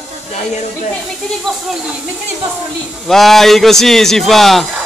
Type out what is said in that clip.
Mettete il vostro lì, mettete il vostro lì. Vai, così si fa.